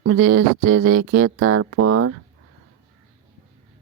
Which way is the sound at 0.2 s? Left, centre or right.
Right.